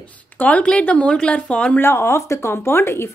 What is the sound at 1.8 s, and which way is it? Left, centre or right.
Speech, left.